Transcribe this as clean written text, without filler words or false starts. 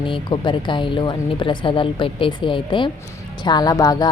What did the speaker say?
కొబ్బరికాయలు అన్ని ప్రసాదాలు పెట్టేసి అయితే చాలా బాగా.